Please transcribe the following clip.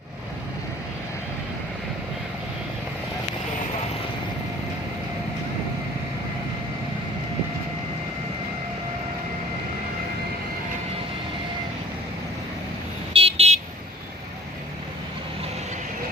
(no speech)